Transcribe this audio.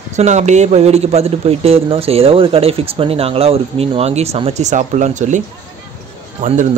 So நாங்கள் அப்படியே போய் வேடிக்கை பார்த்துட்டு போயிட்டே இருந்தோம். ஸோ ஏதோ ஒரு கடையை ஃபிக்ஸ் பண்ணி நாங்களாக ஒரு மீன் வாங்கி சமைச்சு சாப்பிட்லான்னு சொல்லி வந்திருந்தோம்.